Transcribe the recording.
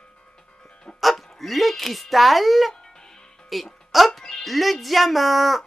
Hop, le cristal. Et hop, le diamant.